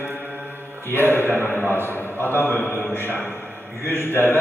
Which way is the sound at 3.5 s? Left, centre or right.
Right.